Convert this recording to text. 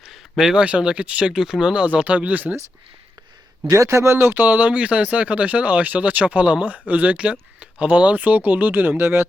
Meyve ağaçlarındaki çiçek dökümlerini azaltabilirsiniz. Diğer temel noktalardan bir tanesi arkadaşlar ağaçlarda çapalama. Özellikle havaların soğuk olduğu dönemde veya